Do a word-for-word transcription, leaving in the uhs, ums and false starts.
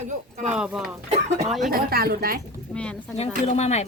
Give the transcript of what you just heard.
บ่บ่บ่อีก ตาหลุดได้ แม่น ยังคือลงมาใหม่